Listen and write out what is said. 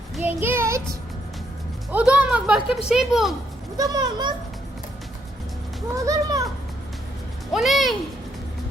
Yengeç. O da olmaz, başka bir şey bul. Bu da mı olmaz? Bu olur mu? O ne?